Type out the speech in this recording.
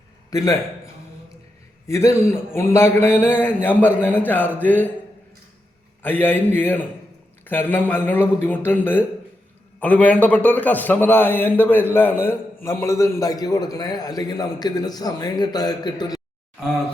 പിന്നെ ഇത് ഉണ്ടാക്കണതിന് ഞാൻ പറഞ്ഞതിന് ചാർജ് 5000 രൂപയാണ്. കാരണം അതിനുള്ള ബുദ്ധിമുട്ടുണ്ട്. അത് വേണ്ടപ്പെട്ട ഒരു കസ്റ്റമർ ആയതിന്റെ പേരിലാണ് നമ്മളിത് ഉണ്ടാക്കി കൊടുക്കണേ. അല്ലെങ്കിൽ നമുക്കിതിന് സമയം കിട്ടില്ല. ആ.